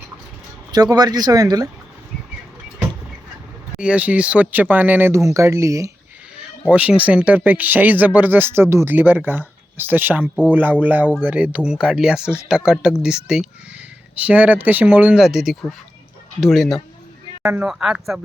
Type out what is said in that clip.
चोकोबारची सवय आहे ना तुला? ती अशी स्वच्छ पाण्याने धुवून काढली आहे. वॉशिंग सेंटरपेक्षाही जबरदस्त धुतली बरं का. मस्त शॅम्पू लावला वगैरे, धुवून काढली, असंच टकाटक दिसते. शहरात कशी मळून जाते ती खूप धुळीनं. मित्रांनो, आजचा.